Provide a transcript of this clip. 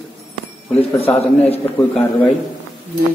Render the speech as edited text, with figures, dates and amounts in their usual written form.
Police प्रशासन ने इस पर कोई कार्रवाई?